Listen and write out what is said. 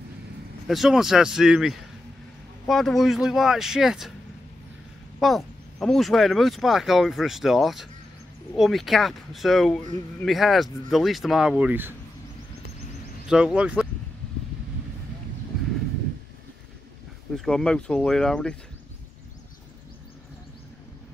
And someone says to me, why do I always look like shit? Well, I'm always wearing a motorbike helmet for a start, or my cap, so my hair's the least of my worries. So let me flip. It's got a motor all the way around it.